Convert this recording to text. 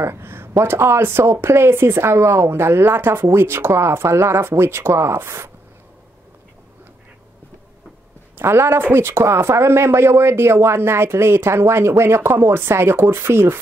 But also places around, a lot of witchcraft, a lot of witchcraft. A lot of witchcraft. I remember you were there one night late, and when you come outside, you could feel